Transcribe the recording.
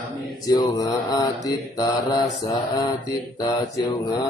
Jivhā ādittā, rasā ādittā, jivhā.